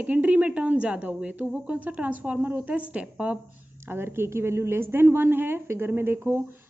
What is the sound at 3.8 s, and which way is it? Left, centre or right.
Speech, right.